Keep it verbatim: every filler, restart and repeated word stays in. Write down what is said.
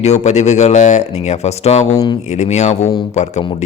Video பதிவுகளை நீங்கள் ஃபஸ்ட்டாகவும் எளிமையாகவும் பார்க்க முடியும்.